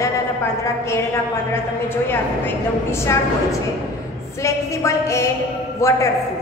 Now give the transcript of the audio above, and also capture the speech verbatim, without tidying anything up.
બનાનાના પાંદડા, કેળના પાંદડા તમે જોયા હશે તો એકદમ વિશાળ હોય છે. Flexible and waterproof.